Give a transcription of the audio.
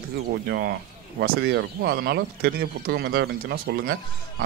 கொஞ்சம் வசதியாக இருக்கும். அதனால் தெரிஞ்ச புத்தகம் எதாவது இருந்துச்சுன்னா சொல்லுங்கள்.